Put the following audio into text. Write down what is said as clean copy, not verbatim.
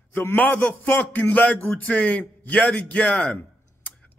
The motherfucking leg routine yet again.